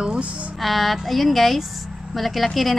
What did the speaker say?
At ayun guys, malaki-laki rin.